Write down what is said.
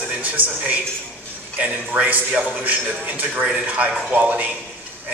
It anticipate and embrace the evolution of integrated, high quality